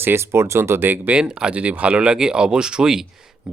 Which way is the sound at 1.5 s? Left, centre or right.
Right.